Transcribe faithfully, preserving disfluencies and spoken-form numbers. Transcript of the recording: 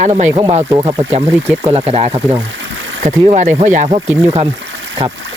หน่อไม้ของบ่าวโตครับประจำวันที่เจ็ดกรกฎาคมครับพี่น้อง ก็ถือว่าได้พ่อยาพ่อกินอยู่ครับครับ